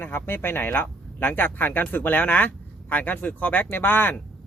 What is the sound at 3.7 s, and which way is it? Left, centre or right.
Speech, left.